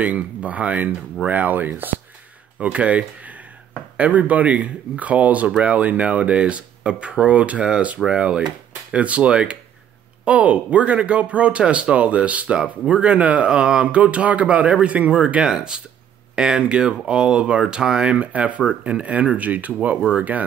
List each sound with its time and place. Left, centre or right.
0.0 s speech: right
2.6 s speech: right
18.2 s speech: right